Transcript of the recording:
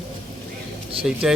সেইটাই।